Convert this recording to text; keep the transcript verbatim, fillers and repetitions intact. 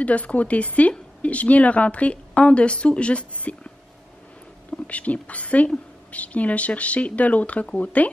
De ce côté-ci, je viens le rentrer en dessous juste ici. Donc, je viens pousser, puis je viens le chercher de l'autre côté.